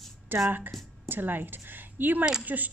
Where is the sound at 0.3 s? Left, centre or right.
Right.